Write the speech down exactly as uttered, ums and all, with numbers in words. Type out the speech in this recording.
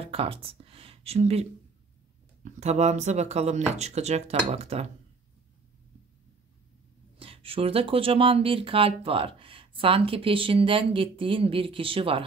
Kart. Şimdi bir tabağımıza bakalım ne çıkacak tabakta. Şurada kocaman bir kalp var. Sanki peşinden gittiğin bir kişi var.